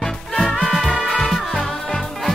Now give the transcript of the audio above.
(no speech)